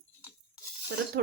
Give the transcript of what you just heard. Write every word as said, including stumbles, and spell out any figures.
परत थोडं.